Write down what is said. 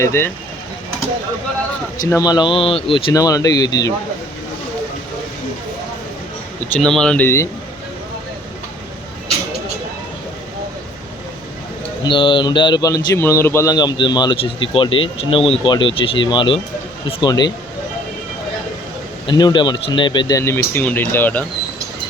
అయితే చిన్న మాల, చిన్న మాల అంటే ఇది చూడు, చిన్న మాల అంటే ఇది. 150 రూపాయల నుంచి 300 రూపాయల దాకా అమ్ముతుంది మాల్ వచ్చేసి. ఇది క్వాలిటీ చిన్నగా ఉంది, క్వాలిటీ వచ్చేసి మాలు చూసుకోండి. అన్నీ ఉంటాయి అన్నమాట, చిన్న పెద్ద అన్ని మిక్సింగ్ ఉంటాయి ఇంట్లో.